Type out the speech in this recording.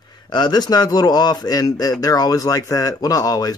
This 9's a little off, and they're always like that. Well, not always,